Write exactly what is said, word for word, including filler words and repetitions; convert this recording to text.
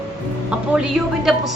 അപ്പോൾ ഇയ്യോബിന്റെ.